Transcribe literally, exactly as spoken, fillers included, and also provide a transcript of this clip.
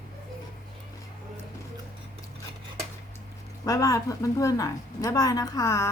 บายบายเพื่อนๆหน่อยบายบายนะคะ